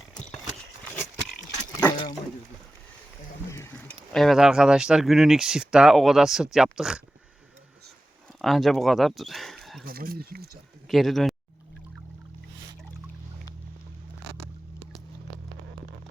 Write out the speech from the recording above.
Ayağıma girdi. Evet arkadaşlar, günün ilk siftahı, o kadar sırt yaptık. Anca bu kadar. O zaman yeşil çarptı. Geri dön.